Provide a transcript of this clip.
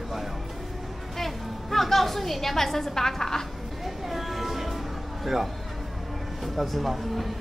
哎，他有告诉你238卡。这个要吃吗？